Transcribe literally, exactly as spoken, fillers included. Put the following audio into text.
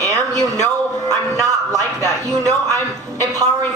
Am. You know I'm not like that. You know I'm empowering.